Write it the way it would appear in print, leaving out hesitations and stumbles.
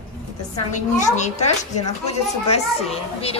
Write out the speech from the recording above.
Это самый нижний этаж, где находится бассейн.